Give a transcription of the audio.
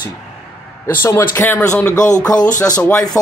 There's so much cameras on the Gold Coast. That's a white folk.